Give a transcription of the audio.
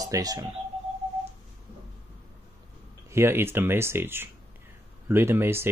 Station. Here is the message. Read the message.